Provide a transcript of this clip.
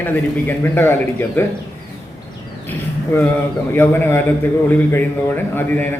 ധരിപ്പിക്കാൻ വിണ്ടകാലടിക്കകത്ത് യൗവനകാലത്ത് ഒളിവിൽ കഴിയുന്ന തോഴൻ ആതിഥേയനെ.